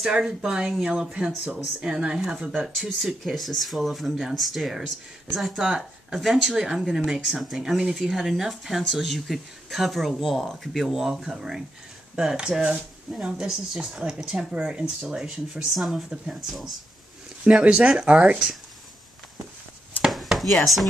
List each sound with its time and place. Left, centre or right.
0.1 s speech: centre
2.5 s speech: centre
15.7 s speech: centre
17.5 s speech: centre
20.1 s chopping: centre